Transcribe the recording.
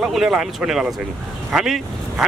उनीहरूलाई हामी छोड्नेवाला छैनौँ। हामी।